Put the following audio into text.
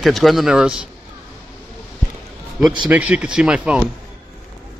Kids, go in the mirrors. Look, so make sure you can see my phone.